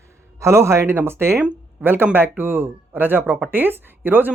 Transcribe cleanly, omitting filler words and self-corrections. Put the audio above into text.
Hello hi అండి, నమస్తే. Welcome back to Raza properties. ఈరోజు